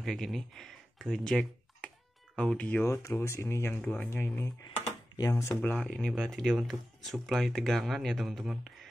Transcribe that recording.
Kayak gini ke jack audio. Terus ini yang duanya, ini yang sebelah ini berarti dia untuk supply tegangan ya teman-teman.